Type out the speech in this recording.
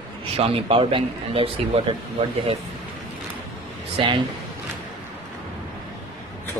Xiaomi power bank, and let's see what they have sent. So